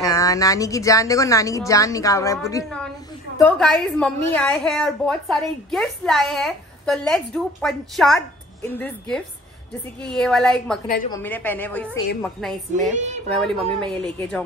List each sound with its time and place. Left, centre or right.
0.0 s a woman's voice: centre
12.9 s a woman's voice: right
13.3 s a woman's voice: centre